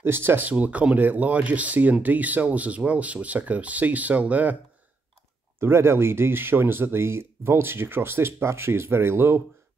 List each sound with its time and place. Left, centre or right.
0.0 s speech: right
0.5 s speech: right
5.6 s speech: right